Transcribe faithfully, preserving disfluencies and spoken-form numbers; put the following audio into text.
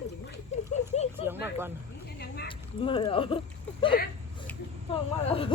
เสียงมากกว่า มาแล้ว ห้องมาแล้ว